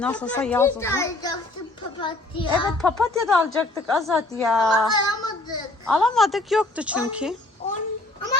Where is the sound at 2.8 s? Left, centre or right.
Centre.